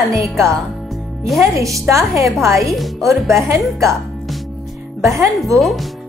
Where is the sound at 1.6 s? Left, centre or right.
Right.